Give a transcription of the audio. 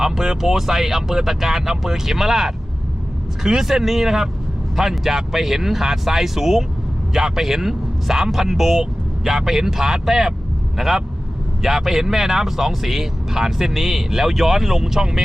อำเภอโพไซอำเภอตะการอำเภอเขมราช คือเส้นนี้นะครับ ท่านอยากไปเห็นหาดทรายสูง อยากไปเห็น3,000โบก อยากไปเห็นผาแต้มนะครับ อยากไปเห็นแม่น้ำสองสีผ่านเส้นนี้แล้วย้อนลงช่องเม